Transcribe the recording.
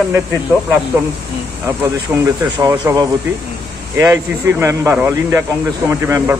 নেতৃত্ব, প্রাক্তন প্রদেশ কংগ্রেসের সহসভাপতি, এআইসিসির member, All India Congress Committee member.